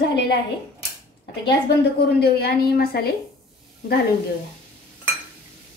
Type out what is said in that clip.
झालेला आहे. आता गॅस बंद करून देऊया आणि मसाले घालून घेऊया.